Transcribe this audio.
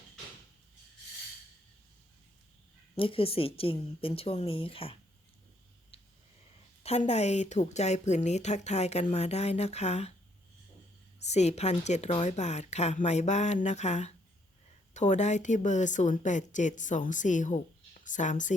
นี่คือสีจริงเป็นช่วงนี้ค่ะ ท่านใดถูกใจผืนนี้ทักทายกันมาได้นะคะ 4,700 บาทค่ะ ไหมบ้านนะคะ โทรได้ที่เบอร์ 08724634